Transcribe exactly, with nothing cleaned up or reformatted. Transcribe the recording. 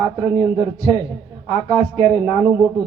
પાત્રની અંદર છે. આકાશ ક્યારે નાનું મોટું.